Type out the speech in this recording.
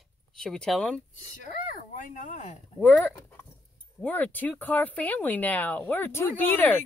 Should we tell them? Sure, why not? We're a two-car family now. We're a two-beater.